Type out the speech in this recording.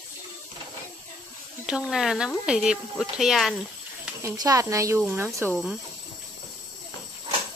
ทุ่งนาน้ำเลยดิอุทยานแห่งชาตินายูงน้ำโสม